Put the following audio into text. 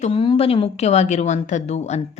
ತುಂಬಾ ಮುಖ್ಯವಾಗಿರುವಂಥದ್ದು ಅಂತ.